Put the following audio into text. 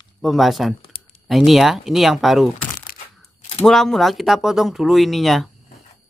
pembahasan. Nah ini ya, ini yang baru. Mula-mula kita potong dulu ininya.